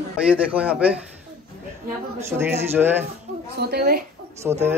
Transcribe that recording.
और ये देखो यहाँ पे सुधीर जी जो है सोते हुए।